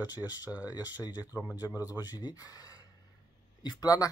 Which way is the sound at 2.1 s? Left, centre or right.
Left.